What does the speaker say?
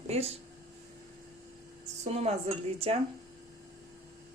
Bir sunum hazırlayacağım.